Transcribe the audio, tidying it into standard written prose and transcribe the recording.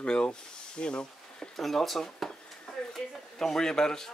Mill, you know. And also, don't worry about it.